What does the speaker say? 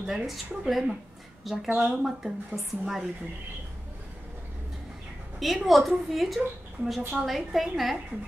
Dela este problema, já que ela ama tanto assim o marido. E no outro vídeo, como eu já falei, tem, né?